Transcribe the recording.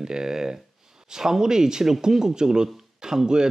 사물의 이치를 궁극적으로 탐구해.